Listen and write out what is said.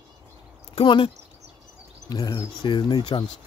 Come on in. Yeah, see, there's no chance.